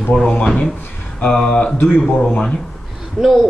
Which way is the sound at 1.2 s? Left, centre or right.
Centre.